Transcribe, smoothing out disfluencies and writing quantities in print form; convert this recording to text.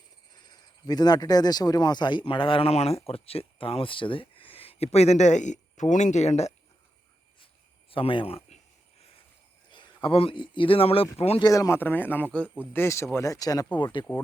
അപ്പോൾ ഇത് നട്ടിട്ട് ഏകദേശം ഒരു മാസമായി. മഴ കാരണമാണ് കുറച്ച് താമസിച്ചത്. ഇപ്പോൾ ഇതിന്റെ പ്രൂണിങ് ചെയ്യേണ്ട സമയമാണ്. അപ്പം ഇത് നമ്മൾ പ്രൂൺ ചെയ്താൽ മാത്രമേ നമുക്ക് ഉദ്ദേശിച്ച പോലെ ചെനപ്പ് പൊട്ടി.